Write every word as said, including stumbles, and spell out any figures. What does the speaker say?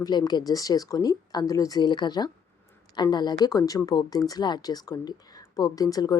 ఫ్లేమ్కి adjust చేసుకొని అందులో జీలకర్ర అండ్ అలాగే కొంచెం పోపు దినుసులు యాడ్ చేసుకోండి. పోపు దినుసులు కూడా.